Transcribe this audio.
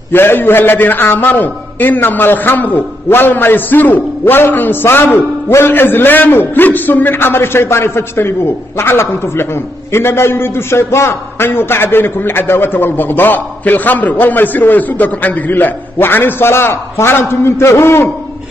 Yaa ayuha aladiina aamanuu inama alkhamru waalmaysiru waalansaabu waalazlaamu rijsun min camali shaydaani fajtanibuuhu lacalakum tuflixuun. Inamaa yuriidu shaytaan an yuuqaca baynakum alcadaawata waalbagdaa fi lkhamri waalmaysiri wayasudakum can dikri illah wa can isalaa fahal antum muntahuun.